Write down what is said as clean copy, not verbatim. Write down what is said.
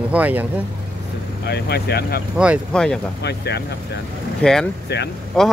ห้อยหยังฮะ ไอ้ห้อยแสนครับ ห้อยหยังก่อ ห้อยแสนครับ แสน แขน แสน อ๋อ